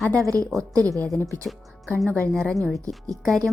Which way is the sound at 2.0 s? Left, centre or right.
Right.